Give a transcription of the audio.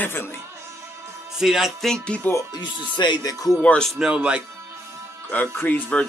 Definitely. See, I think people used to say that Cool Water smelled like Creed's Virgin.